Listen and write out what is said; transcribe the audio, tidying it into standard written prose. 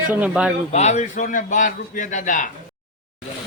112 રૂપિયા. 2212 રૂપિયા દાદા.